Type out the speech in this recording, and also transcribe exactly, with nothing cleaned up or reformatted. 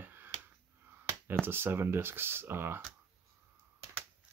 It's a seven discs uh,